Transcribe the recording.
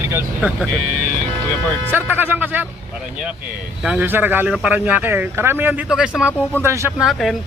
Kay Kuya Bert. Sir, taga saan ka, sir? Paranaque. Yan si sir, galing ng Paranaque. Karamihan dito guys na mga pupunta sa shop natin.